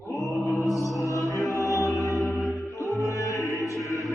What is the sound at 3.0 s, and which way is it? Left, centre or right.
Music, left.